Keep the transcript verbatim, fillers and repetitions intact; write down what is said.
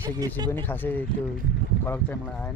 सकेपछि पनि खासै त्यो फरक चाहिँ मलाई आएन।